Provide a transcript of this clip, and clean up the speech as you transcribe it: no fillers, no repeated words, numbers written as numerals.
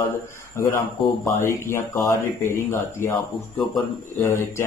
अगर आपको बाइक या कार रिपेयरिंग आती है, आप उसके ऊपर।